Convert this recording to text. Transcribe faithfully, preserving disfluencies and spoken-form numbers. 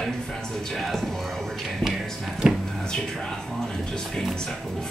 I've been friends with Jazz for over ten years, met them uh, through triathlon and just been inseparable.